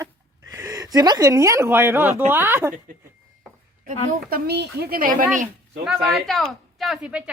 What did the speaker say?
สิมาขึ้นเฮียนข่อยเนาะตัว กระตุกตะมีเฮ็ดจังไดบัดนี้ สงสัย เจ้าสิไป